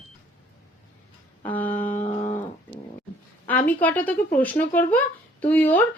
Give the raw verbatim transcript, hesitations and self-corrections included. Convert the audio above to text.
আহ, আমি কটা তোকে প্রশ্ন করব, তুই ওর।